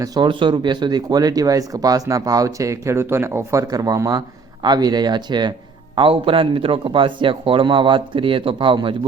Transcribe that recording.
1600 રૂપિયા સુધી quality wise કપાસના ભાવ છે એ ખેડૂતોને ઓફર કરવામાં આવી રહ્યા છે. આ ઉપરાંત મિત્રો, કપાસિયા ખોળમાં વાત કરીએ તો ભાવ મજબૂત.